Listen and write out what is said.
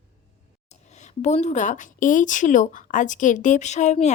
বন্ধুরা, এই ছিল আজকের দেবশয়নী।